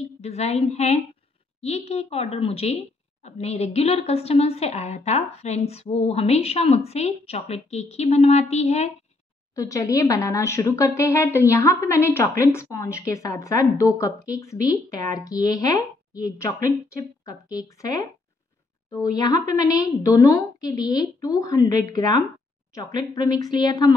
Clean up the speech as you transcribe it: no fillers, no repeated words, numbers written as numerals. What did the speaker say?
Design है। ये cake order मुझे अपने रेगुलर कस्टमर से आया था। फ्रेंड्स, वो हमेशा मुझसे चॉकलेट केक ही बनवाती है। तो चलिए बनाना शुरू करते हैं। तो यहाँ पे मैंने चॉकलेट स्पॉन्ज के साथ साथ दो कपकेक्स भी तैयार किए हैं। ये chocolate chip cupcakes है। तो यहाँ पे मैंने दोनों के लिए 200 ग्राम चॉकलेट प्रीमिक्स लिया था।